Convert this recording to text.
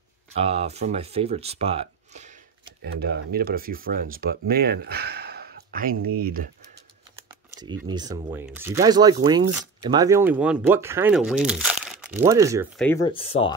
from my favorite spot and meet up with a few friends. But man, I need to eat me some wings. You guys like wings? Am I the only one? What kind of wings? What is your favorite sauce?